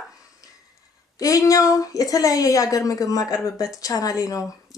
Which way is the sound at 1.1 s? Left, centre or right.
Left.